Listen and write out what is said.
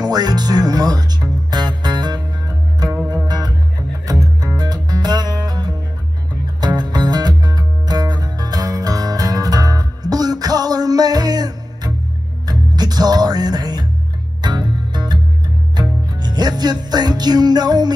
Way too much. Blue collar man, guitar in hand. And if you think you know me.